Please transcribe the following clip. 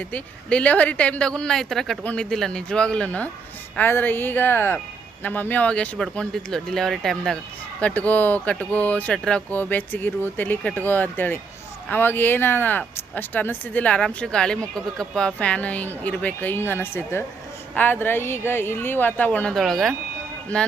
Delivery ಟೈಮ್ದಾಗೂ ನಾ ಈ ಥರ ಕಟ್ಕೊಂಡಿದ್ದಿಲ್ಲ ನಿಜವಾಗ್ಲೂ. ಆದ್ರೆ ಈಗ ನಮ್ಮ ಮಮ್ಮಿ ಅವಾಗ ಎಷ್ಟು ಬಡ್ಕೊತಿದ್ಲು ಡೆಲಿವರಿ ಟೈಮ್ದಾಗ, ಕಟ್ಕೋ ಕಟ್ಕೋ, ಸ್ವೆಟ್ರ್ ಹಾಕೋ, ಬೆಚ್ಚಗಿರು, ತಲೆ ಕಟ್ಕೋ ಅಂತೇಳಿ. ಅವಾಗ ಏನು ಅಷ್ಟು ಅನ್ನಿಸ್ತಿದ್ದಿಲ್ಲ, ಆರಾಮ್ಸೆ ಗಾಳಿ ಮುಕ್ಕೋಬೇಕಪ್ಪ, ಫ್ಯಾನ್ ಹಿಂಗೆ ಇರ್ಬೇಕು ಹಿಂಗೆ ಅನ್ನಿಸ್ತಿತ್ತು. ಆದ್ರೆ ಈಗ ಇಲ್ಲಿ ವಾತಾವರಣದೊಳಗೆ.